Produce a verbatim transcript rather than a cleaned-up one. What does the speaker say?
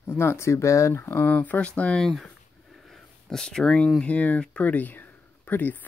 It's not too bad. Uh, first thing, the string here is pretty, pretty